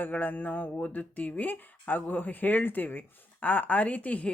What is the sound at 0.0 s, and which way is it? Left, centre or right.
Speech, left.